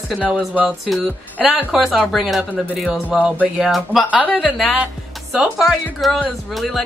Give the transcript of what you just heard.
Can know as well too. And I, of course, I'll bring it up in the video as well. But yeah, but other than that, so far your girl is really